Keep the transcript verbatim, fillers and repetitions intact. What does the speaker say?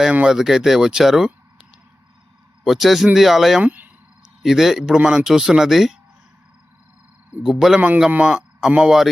ఆలయం వద్దకైతే వచ్చారు. వచ్చేసింది ఆలయం. ఇదే ఇప్పుడు మనం చూస్తున్నది గుబ్బల మంగమ్మ అమ్మవారి.